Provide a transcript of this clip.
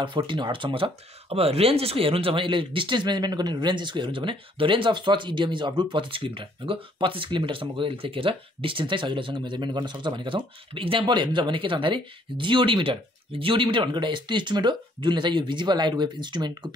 14 हर्ट्सम्म छ। अब रेन्ज यसको हेर्नुहुन्छ भने, यसले डिस्टेन्स मेजरमेन्ट गर्ने रेन्ज यसको हेर्नुहुन्छ भने the range of such EDM is up to 25 kilometer भनेको 25 किलोमिटरसम्मको यसले चाहिँ के छ, डिस्टेन्स चाहिँ सजिलोसँग मेजरमेन्ट गर्न सक्छ भनेका छौँ। अब इक्जाम्पल हेर्नुहुन्छ भने के छ भन्दाखेरि जिओडी मिटर। जिओडी मिटर भनेको एउटा यस्तो इन्स्ट्रुमेन्ट हो जुनले चाहिँ यो visible light wave इन्स्ट्रुमेन्टको।